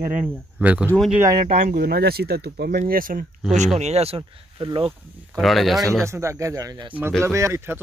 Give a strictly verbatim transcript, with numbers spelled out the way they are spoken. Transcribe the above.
रहनियां। बिल्कुल। जून जुलाई टाइम गुजरना जासी ते धुप्पां बनी जासन, खुश्क होनियां जासन, फिर लोग राह्ने जासन। जासन ते अग्गें जाने जासन। मतलब एह् इत्थै।